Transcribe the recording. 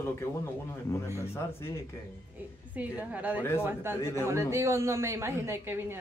Lo que uno se pone a pensar, sí, que... Sí, les agradezco bastante. Como les digo, no me imaginé que viniera.